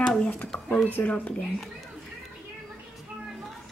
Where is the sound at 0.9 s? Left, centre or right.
Left.